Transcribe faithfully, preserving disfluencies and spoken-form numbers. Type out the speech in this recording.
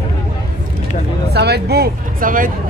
Ça va être beau, ça va être.